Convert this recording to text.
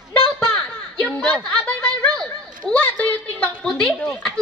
No, boss. You must obey my rule. What do you think, Bang Putih? I